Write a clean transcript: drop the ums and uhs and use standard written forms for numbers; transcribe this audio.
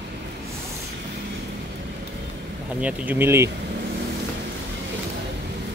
Bahannya 7 mili.